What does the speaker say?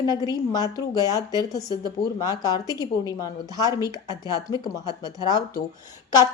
નગરી માતૃગયા તીર્થ સિદ્ધપુરમાં કાર્તિકી પૂર્ણિમાનું ધાર્મિક આધ્યાત્મિક મહત્વ ધરાવતું.